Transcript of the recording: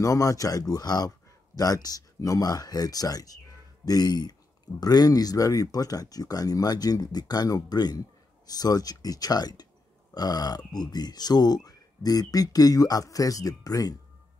Normal child will have that normal head size. The brain is very important. You can imagine the kind of brain such a child will be. So the PKU affects the brain.